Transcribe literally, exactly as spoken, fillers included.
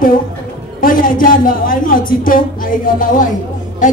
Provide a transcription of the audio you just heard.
Ó yẹ ẹja lọ, àwa náà ti tó àyàn làwa yìí.